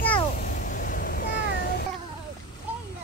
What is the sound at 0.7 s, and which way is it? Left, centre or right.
Cat, left.